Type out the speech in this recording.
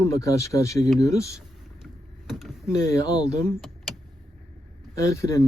Karşı karşıya geliyoruz. N'ye aldım. El frenini.